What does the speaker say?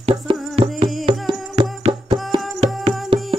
सा रे ग म प ध नि।